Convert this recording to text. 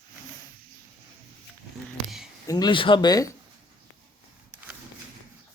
English হবে।